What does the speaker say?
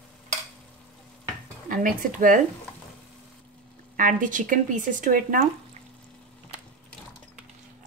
And mix it well. Add the chicken pieces to it now.